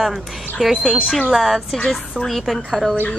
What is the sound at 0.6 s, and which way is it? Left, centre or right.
Speech, centre.